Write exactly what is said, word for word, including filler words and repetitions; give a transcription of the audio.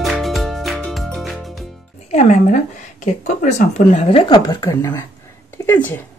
ଆମେ ଆମର କେକ୍କୁ ପୁରା ସମ୍ପୂର୍ଣ୍ଣ ଭାବରେ କଭର କରିନେବା, ଠିକ୍ ଅଛି।